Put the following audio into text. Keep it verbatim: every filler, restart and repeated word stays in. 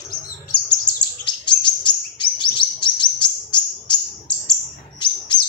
(no speech)